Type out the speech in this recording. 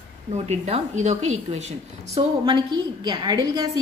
Note it down. ఇదొక equation. So మనకి ideal gas.